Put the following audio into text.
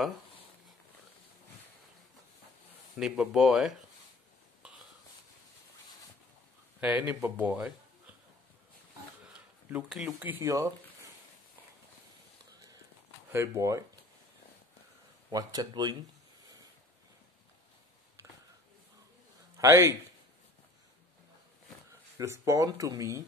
Nibba boy. Hey, Nibba boy. Looky, looky here. Hey boy. What you doing? Hey. Respond to me.